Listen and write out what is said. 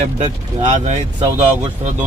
आज आहे 14 ऑगस्ट.